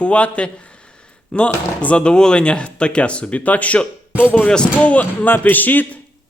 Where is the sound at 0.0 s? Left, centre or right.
Left.